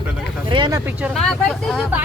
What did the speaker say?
Rihanna, picture. Ma, birthday niyo ba?